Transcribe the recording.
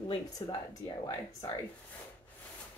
Link to that DIY, sorry.